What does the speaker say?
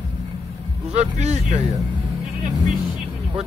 Уже пікає. Пищит у него.